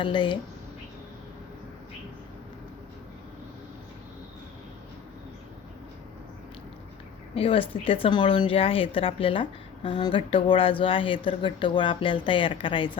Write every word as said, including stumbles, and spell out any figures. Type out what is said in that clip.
चाललं आहे. व्यवस्थित त्याचं मळून जे आहे तर आपल्याला घट्ट गोळा जो आहे तर घट्ट गोळा आपल्याला तयार करायचा.